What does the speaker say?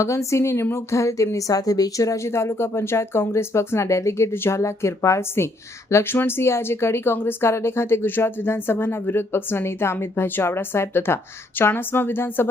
મગનસિંહની નિમણૂક થયેલ. તેમની સાથે બેચરાજી તાલુકા પંચાયત કોંગ્રેસ પક્ષના ડેલિગેટ ઝાલા કિરપાલસિંહ લક્ષ્મણસિંહે આજે કડી કોંગ્રેસ કાર્યાલય ખાતે ગુજરાત વિધાનસભાના વિરોધ પક્ષના નેતા અમિતભાઈ ચાવડા સાહેબ તથા ચાણસ્મા વિધાનસભા.